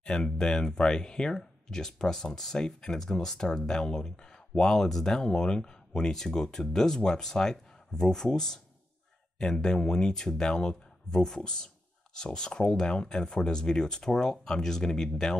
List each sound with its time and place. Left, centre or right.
0.0 s speech: centre